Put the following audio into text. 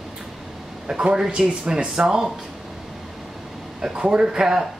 A quarter teaspoon of salt, a quarter cup